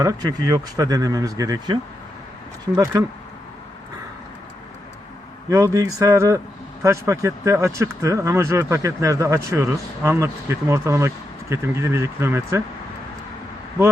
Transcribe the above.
Çünkü yokuşta denememiz gerekiyor. Şimdi bakın, yol bilgisayarı touch pakette açıktı ama joy paketlerde açıyoruz. Anlık tüketim, ortalama tüketim, gidilecek kilometre. Bu